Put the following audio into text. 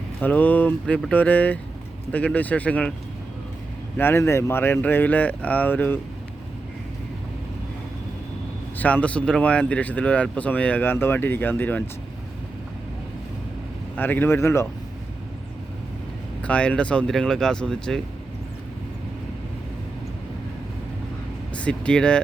Hello പ്രിയപ്പെട്ടവരെ, എന്തൊക്കെയുണ്ട് വിശേഷങ്ങൾ? ഞാനിന്നേ മറൈൻ ഡ്രൈവിലെ ആ ഒരു ശാന്തസുന്ദരമായ അന്തരീക്ഷത്തിൽ ഒരു അല്പസമയം ഏകാന്തമായിട്ടിരിക്കാൻ തീരുമാനിച്ചു. ആരെങ്കിലും വരുന്നുണ്ടോ? കായലിന്റെ സൗന്ദര്യങ്ങളൊക്കെ ആസ്വദിച്ച് സിറ്റിയുടെ